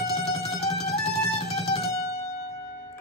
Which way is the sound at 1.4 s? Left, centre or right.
Left.